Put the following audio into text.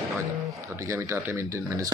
নহয় জানো? গতিকে আমি তাতে মেনেজ।